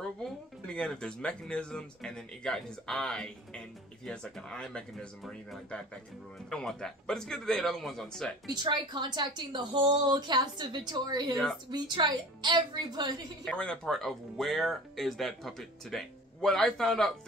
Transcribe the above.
And again, if there's mechanisms and then it got in his eye, and if he has like an eye mechanism or anything like that, that can ruin it. I don't want that. But it's good that they had other ones on set. We tried contacting the whole cast of Victorious. Yeah. We tried everybody. I ran that part of where is that puppet today? What I found out